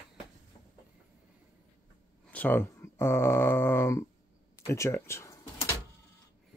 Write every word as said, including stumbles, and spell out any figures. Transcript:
So, um, eject.